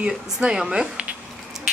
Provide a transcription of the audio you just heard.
Znajomych.